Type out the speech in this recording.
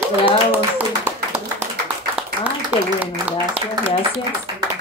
Bravo, sí. Ay, qué bueno, gracias, gracias.